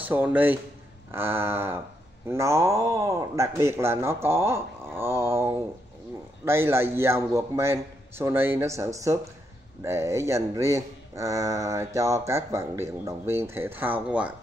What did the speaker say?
Sony. Nó đặc biệt là nó có đây là dòng Walkman Sony nó sản xuất để dành riêng cho các vận động viên thể thao các bạn.